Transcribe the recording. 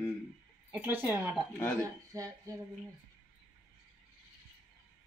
ఇట్లా వచ్చాయి అనమాట. అది.